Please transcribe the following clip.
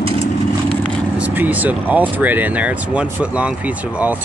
This piece of Awlthread in there. It's 1 foot long piece of all